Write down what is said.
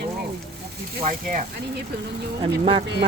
โอ้ กินไวแท้ อันนี้เห็ดเผิ้งนกยูง อันมัก